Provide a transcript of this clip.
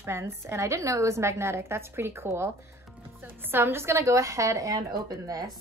And I didn't know it was magnetic. That's pretty cool. So I'm just gonna go ahead and open this.